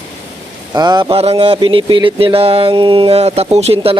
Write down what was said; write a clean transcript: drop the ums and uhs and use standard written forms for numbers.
Parang pinipilit nilang tapusin talaga.